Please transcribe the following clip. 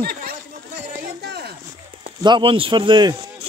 That one's for the.